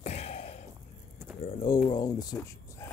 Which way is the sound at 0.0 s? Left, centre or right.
Left.